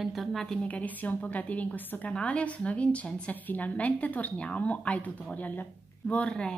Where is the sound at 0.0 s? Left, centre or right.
Centre.